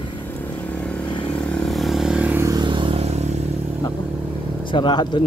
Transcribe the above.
Nako, sarado na.